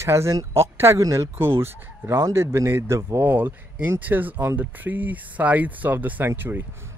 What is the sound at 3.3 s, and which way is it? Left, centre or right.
Speech, right.